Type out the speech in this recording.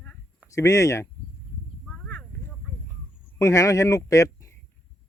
สิไปยิงหยัง มึงหาเราเห็นนกเป็ด